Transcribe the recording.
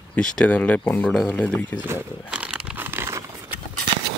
20টা ধরলে 15টা ধরলে 2 কেজি লাগবে।